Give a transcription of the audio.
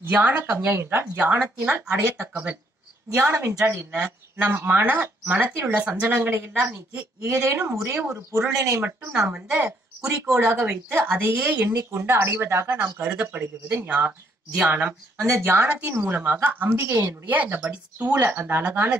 தியான கம்யா என்றால் தியானத்தினால் அடையத்தக்கவள். தியானம் என்றால் என்ன? நம் மனத்தில் உள்ள சஞ்சலங்களை எல்லாம் நீக்கி ஏதேனும் ஒரே ஒரு பொருளினை மட்டும் நாம் குறிக்கோளாக வைத்து அதையே எண்ணிக்கொண்டு அடைவதாக நாம் கருதப்படுகிறது தியானம். அந்த தியானத்தின் மூலமாக அம்பிகையினுடைய அந்த ஸ்தூல அந்த அழகான.